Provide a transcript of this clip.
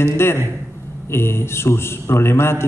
Entender sus problemáticas.